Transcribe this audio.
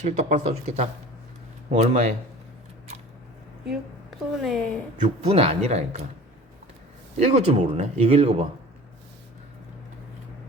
7 똑바로 써줄게. 자, 그럼 얼마에? 6분의 6분의 아니라니까. 읽을 줄 모르네. 이거 읽어봐.